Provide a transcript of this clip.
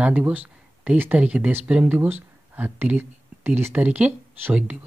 দিবস, 23 তারিখে দেশপ্রেম দিবস আর 30 তারিখে শহীদ দিবস।